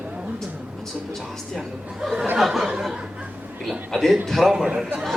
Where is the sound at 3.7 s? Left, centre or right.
Centre.